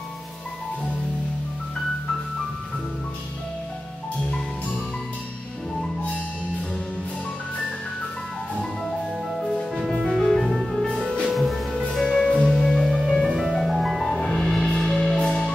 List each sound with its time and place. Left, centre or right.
8.8 s music: centre
11.3 s music: centre
13.3 s music: centre